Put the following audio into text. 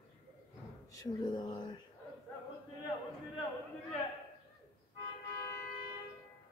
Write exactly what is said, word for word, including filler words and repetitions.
Şurada da var.